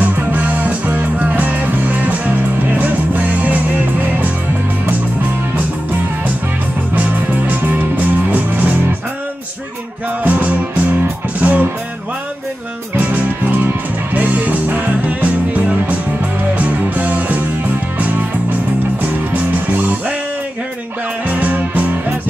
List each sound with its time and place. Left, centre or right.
0.0 s music: right
7.0 s music: right
10.2 s music: right
12.9 s music: right
18.9 s music: right
21.3 s music: right